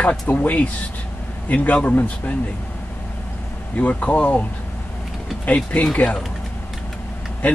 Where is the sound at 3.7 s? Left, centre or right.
Left.